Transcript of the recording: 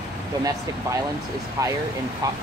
Domestic violence is higher in top